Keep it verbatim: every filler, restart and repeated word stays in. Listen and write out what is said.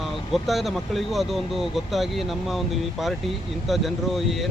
ಗೊತ್ತಾಗದ ಮಕ್ಕಳಿಗೂ ಅದು ಒಂದು ಗೊತ್ತಾಗಿ ನಮ್ಮ ಒಂದು ಈ ಪಾರ್ಟಿ ಇಂಥ ಜನರು ಏನು.